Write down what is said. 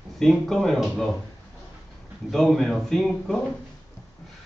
5 menos 2. 2 menos 5.